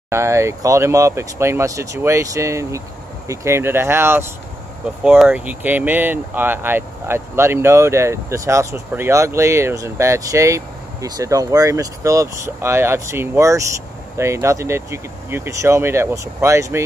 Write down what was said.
I called him up, explained my situation. He came to the house. Before he came in, I let him know that this house was pretty ugly. It was in bad shape. He said, "Don't worry, Mr. Phillips. I've seen worse. There ain't nothing that you could show me that will surprise me."